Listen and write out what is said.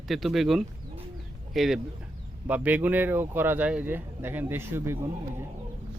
তেতো বেগুন, এই যে, বা বেগুনেরও করা যায়। এই যে দেখেন দেশীয় বেগুন, এই যে।